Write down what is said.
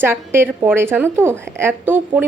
4টের পরে, জানো তো, এত।